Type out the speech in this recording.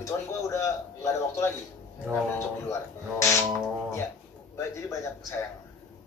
Itu kan gue udah nggak ada waktu lagi ngambil job di luar. Oh. Ya, jadi banyak sayang.